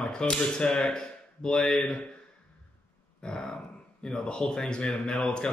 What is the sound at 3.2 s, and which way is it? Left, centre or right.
Grunt, centre.